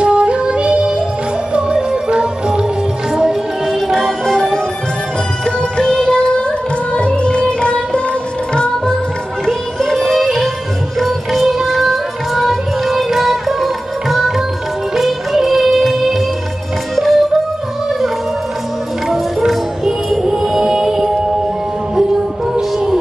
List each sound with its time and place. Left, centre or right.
0.0 s music: right
3.6 s music: centre
5.4 s music: left
9.5 s music: centre
11.0 s music: centre
19.0 s music: centre
22.5 s music: centre